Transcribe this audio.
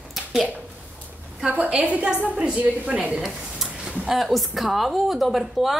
Je. Kako efikasno preživjeti ponedjeljak? Uz kavu, dobar plan.